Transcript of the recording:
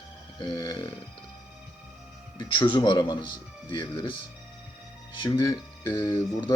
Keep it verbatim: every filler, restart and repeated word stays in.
E, bir çözüm aramanız diyebiliriz. Şimdi e, burada.